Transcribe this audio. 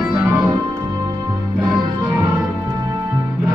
Now. Flanders now.